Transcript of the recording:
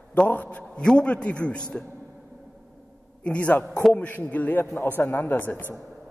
Dort jubelt die Wüste in dieser komischen gelehrten Auseinandersetzung.